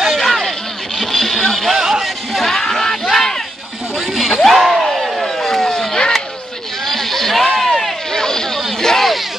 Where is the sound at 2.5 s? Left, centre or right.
Centre.